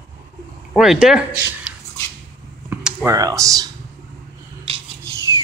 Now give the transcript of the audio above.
Right there. Where else?